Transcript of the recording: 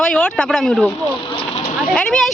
সবাই ওঠ, তারপরে আমি উঠবো।